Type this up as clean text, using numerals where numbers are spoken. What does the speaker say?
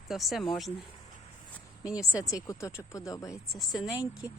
То все можна. Мені все цей куточок подобається. Синенькі.